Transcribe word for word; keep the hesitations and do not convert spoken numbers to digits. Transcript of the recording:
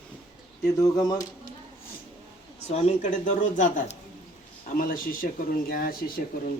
ते दोघं मग स्वामींकडे दररोज जातात, आम्हाला शिष्य करून घ्या, शिष्य करून.